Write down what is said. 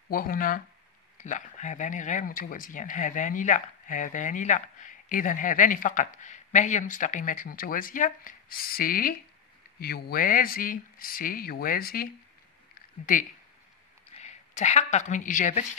وهنا لا، هذان غير متوازيان، هذان لا، هذان لا. إذا هذان فقط. ما هي المستقيمات المتوازية؟ C يوازي C يوازي D. تحقق من إجابتك.